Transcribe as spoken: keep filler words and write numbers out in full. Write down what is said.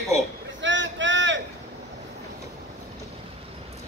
¡Presente!